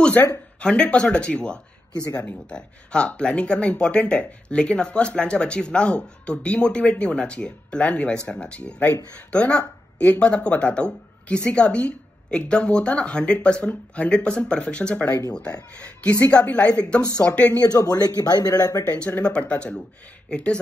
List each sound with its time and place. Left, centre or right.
0.6 s speech: centre
2.0 s speech: left
2.2 s speech: centre
17.5 s speech: left
18.9 s speech: centre